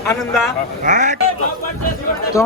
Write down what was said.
આનંદા. તો.